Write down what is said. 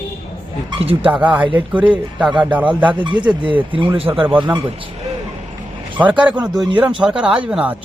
কিছু টাকা হাইলাইট করে টাকা দালাল হাতে দিয়েছে, দিয়ে তৃণমূলের সরকার বদনাম করছে। সরকারের কোনো দোষ নেই, এরকম সরকার আসবে না।